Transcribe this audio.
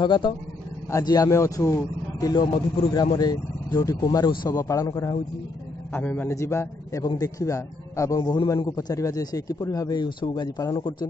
ସ୍ୱାଗତ। ଆଜି ଆମେ ଅଛୁ ତିଲୋ ମଧୁପୁର ଗ୍ରାମରେ, ଯେଉଁଠି କୁମାର ଉତ୍ସବ ପାଳନ କରାହେଉଛି। ଆମେମାନେ ଯିବା ଏବଂ ଦେଖିବା ଏବଂ ଭଉଣୀମାନଙ୍କୁ ପଚାରିବା ଯେ ସେ କିପରି ଭାବେ ଏହି ଉତ୍ସବକୁ ଆଜି ପାଳନ କରୁଛନ୍ତି।